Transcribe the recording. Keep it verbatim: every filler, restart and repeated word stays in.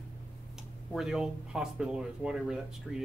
Where the old hospital is, whatever that street.